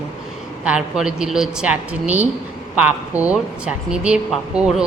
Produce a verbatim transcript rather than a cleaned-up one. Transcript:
তারপরে দিল চাটনি, পাঁপড়, চাটনি দিয়ে পাঁপড়।